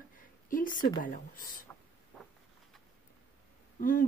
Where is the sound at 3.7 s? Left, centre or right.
Left.